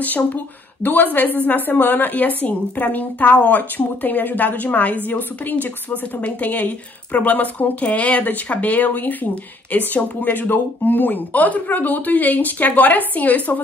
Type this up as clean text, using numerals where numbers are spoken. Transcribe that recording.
Esse shampoo duas vezes na semana e assim, pra mim tá ótimo, tem me ajudado demais e eu super indico se você também tem aí problemas com queda de cabelo, enfim, esse shampoo me ajudou muito. Outro produto, gente, que agora sim eu estou